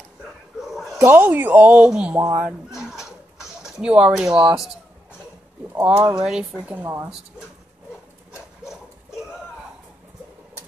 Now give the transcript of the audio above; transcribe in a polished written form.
Go, you! Oh my. You already lost. You already freaking lost.